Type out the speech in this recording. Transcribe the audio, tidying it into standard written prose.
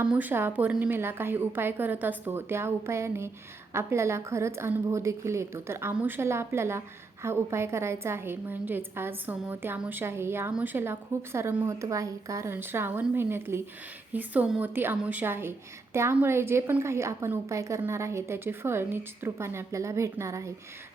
अमावस्या पौर्णिमेला काही उपाय करत असतो, त्या उपायाने आपल्याला खरंच अनुभव देखील येतो. तर अमावस्येला आपल्याला हा उपाय करायचा आहे. म्हणजेच आज सोमवती अमावस्या आहे. या अमावस्येला खूप सारं महत्त्व आहे, कारण श्रावण महिन्यातली ही सोमवती अमावस्या आहे. त्यामुळे जे पण काही आपण उपाय करणार आहे त्याचे फळ निश्चित रूपाने आपल्याला भेटणार आहे.